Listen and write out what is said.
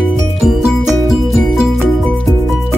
(no speech)